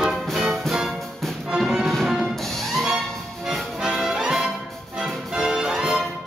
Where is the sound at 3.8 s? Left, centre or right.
Centre.